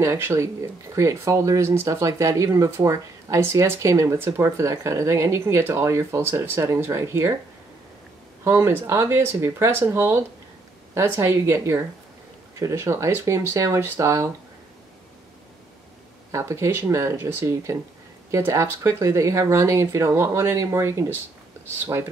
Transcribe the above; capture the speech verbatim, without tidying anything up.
Actually create folders and stuff like that, even before I C S came in with support for that kind of thing. And you can get to all your full set of settings right here. Home is obvious. If you press and hold, that's how you get your traditional ice cream sandwich style application manager, so you can get to apps quickly that you have running. If you don't want one anymore, you can just swipe it.